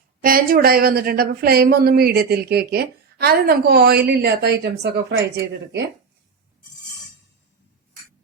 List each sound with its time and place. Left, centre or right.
0.2 s speech: right